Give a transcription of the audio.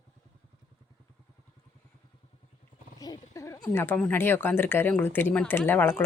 எங்கள் அப்பா முன்னாடியே உட்காந்துருக்காரு. உங்களுக்கு தெரியுமான்னு தெரியல, வழக்குள்ள.